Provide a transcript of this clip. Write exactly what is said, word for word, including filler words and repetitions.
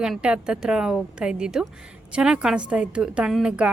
ಗಂಟೆ ಹತ್ತತ್ರ ಹೋಗ್ತಾ ಇದ್ದಿದ್ದು. ಚೆನ್ನಾಗಿ ಕಾಣಿಸ್ತಾ ಇತ್ತು ತಣ್ಣಗೆ.